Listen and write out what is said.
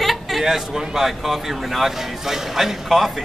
We asked one guy coffee or monogamy. He's like, I need coffee.